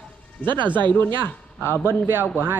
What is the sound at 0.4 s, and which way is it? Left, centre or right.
Speech, left.